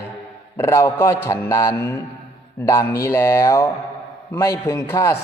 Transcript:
เราก็ฉันนั้น ดังนี้แล้ว ไม่พึงฆ่า